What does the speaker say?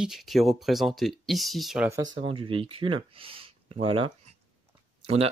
Qui est représenté ici sur la face avant du véhicule. Voilà. On a